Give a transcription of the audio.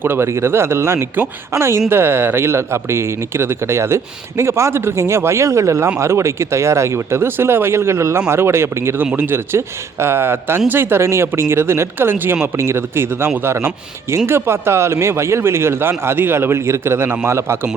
கூட வருகிறது, அதெல்லாம் நிற்கும். ஆனால் இந்த ரயில் அப்படி நிற்கிறது கிடையாது. நீங்கள் பார்த்துட்டு இருக்கீங்க, வயல்கள் எல்லாம் அறுவடைக்கு தயாராகிவிட்டது. சில வயல்கள் எல்லாம் அறுவடை அப்படிங்கிறது முடிஞ்சிருச்சு. தஞ்சை தரணி அப்படிங்கிறது நெற்களஞ்சியம் அப்படிங்கிறதுக்கு இதுதான் உதாரணம். எங்கே பார்த்தாலுமே வயல்வெளிகள் தான் அதிக அளவில் இருக்கிறத நம்மால் பார்க்க முடியும்.